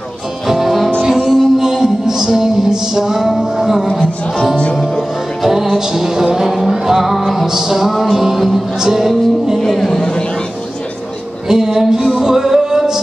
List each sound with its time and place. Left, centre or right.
0.5 s music: centre
5.4 s music: centre
9.8 s a sound: left
11.4 s music: centre